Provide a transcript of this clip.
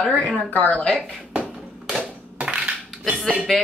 Butter and our garlic. This is a